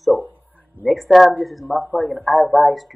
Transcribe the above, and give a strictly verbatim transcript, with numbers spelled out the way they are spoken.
So next time, this is my fucking advice to.